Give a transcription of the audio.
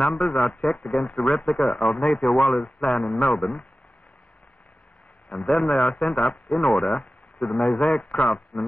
Numbers are checked against a replica of Napierwala's plan in Melbourne, and then they are sent up in order to the mosaic craftsmen.